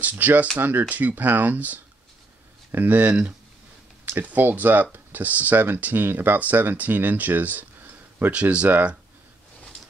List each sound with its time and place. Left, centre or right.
0.0 s speech: right